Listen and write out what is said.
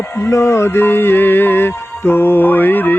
স্বপ্ন দিয়ে তৈরি।